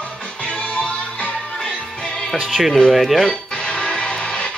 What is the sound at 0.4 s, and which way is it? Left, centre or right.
Music, left.